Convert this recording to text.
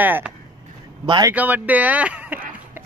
भाई का बर्थडे है।